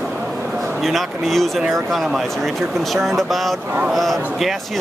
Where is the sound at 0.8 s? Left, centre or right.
Centre.